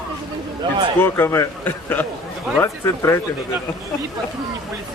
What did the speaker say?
Підскоками. 23 година.